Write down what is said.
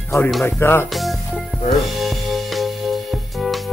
How do you like that? Perfect.